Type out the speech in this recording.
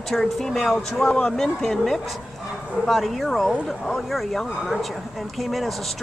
Female Chihuahua Minpin mix, about a year old. Oh, you're a young one, aren't you? And came in as a